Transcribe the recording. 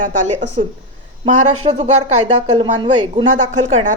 आले असून महाराष्ट्र जुगार कायदा कलमान्वये गुन्हा दाखल करण्यात.